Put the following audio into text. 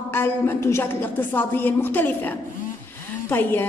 المنتوجات الاقتصادية المختلفة. طيب.